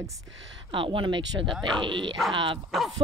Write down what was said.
Want to make sure that they have a